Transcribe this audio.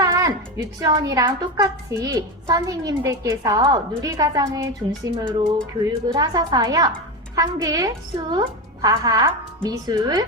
유치원이랑 똑같이 선생님들께서 누리과정을 중심으로 교육을 하셔서요. 한글, 수, 과학, 미술,